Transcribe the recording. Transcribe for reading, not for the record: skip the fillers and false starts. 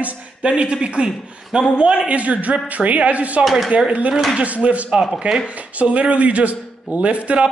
That need to be cleaned. Number one is your drip tray. As you saw right there, it literally just lifts up, okay? So literally just lift it up.